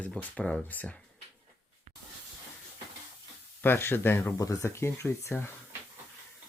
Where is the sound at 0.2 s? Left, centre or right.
Centre.